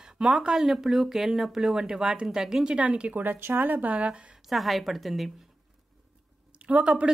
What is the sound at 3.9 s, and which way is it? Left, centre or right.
Speech, right.